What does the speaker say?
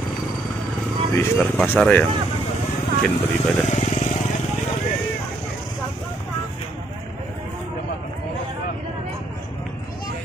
Di sekitar pasar yang mungkin beribadah.